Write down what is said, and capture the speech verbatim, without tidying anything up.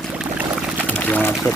Ito yung mga kabsat.